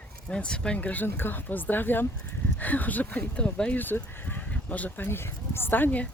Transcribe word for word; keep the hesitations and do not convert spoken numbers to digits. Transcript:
Więc Pani Grażynko, pozdrawiam. Może Pani to obejrzy, może Pani wstanie.